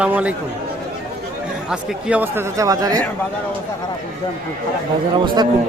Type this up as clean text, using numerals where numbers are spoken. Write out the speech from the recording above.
আসসালামু আলাইকুম। আজকে কি অবস্থা চাচা বাজারে? বাজার অবস্থা খারাপ, বাজার অবস্থা খুব।